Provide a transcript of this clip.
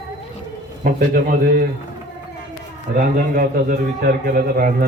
मग त्याच्यामध्ये रांजणगावचा जर विचार केला तर रांजण.